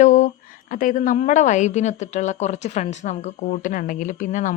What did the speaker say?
അതായത് നമ്മുടെ വൈബിനൊത്തിട്ടുള്ള കുറച്ച് ഫ്രണ്ട്സ് നമുക്ക് കൂട്ടിനുണ്ടെങ്കിൽ പിന്നെ.